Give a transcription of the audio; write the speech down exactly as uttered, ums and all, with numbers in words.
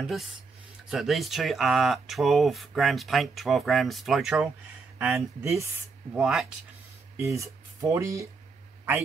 Canvas. So these two are twelve grams paint, twelve grams Floetrol, and this white is forty-eight.